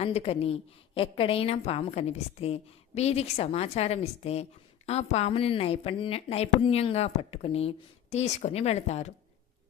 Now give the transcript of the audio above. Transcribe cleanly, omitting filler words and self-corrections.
అందుకని ఎక్కడైనా పాము కనిపిస్తే వీరికి సమాచారం ఇస్తే ఆ పాముని నైపుణ్యంగా పట్టుకుని తీసుకొని వెళతారు.